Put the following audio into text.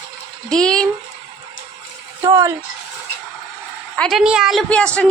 ডিম তোল, এটা নিয়ে আলু পেঁয়াজটা।